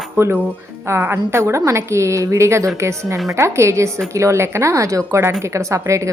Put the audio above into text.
పప్పులు అంతా కూడా మనకి విడిగా దొరికేస్తుంది అనమాట. కేజీస్ కిలో లెక్కన జోక్కోవడానికి ఇక్కడ సపరేట్గా.